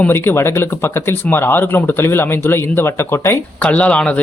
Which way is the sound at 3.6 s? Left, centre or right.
Centre.